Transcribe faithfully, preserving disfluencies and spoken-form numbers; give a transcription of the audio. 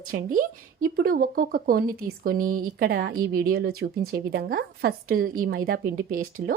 ఇప్పుడు ఒక్కొక్క కోన్ని తీసుకొని ఇక్కడ ఈ వీడియోలో చూపించే విధంగా ఫస్ట్ ఈ మైదా పిండి పేస్ట్లో.